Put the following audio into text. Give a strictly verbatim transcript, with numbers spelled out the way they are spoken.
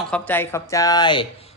ຂອບໃຈ ຂອບໃຈ.